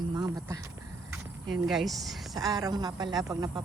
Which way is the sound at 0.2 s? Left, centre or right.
Centre.